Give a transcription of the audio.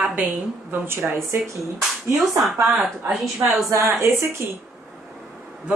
Bem, vamos tirar esse aqui. E o sapato, a gente vai usar esse aqui.